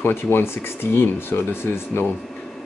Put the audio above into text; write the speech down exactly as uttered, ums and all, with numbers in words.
twenty-one sixteen. So this is no.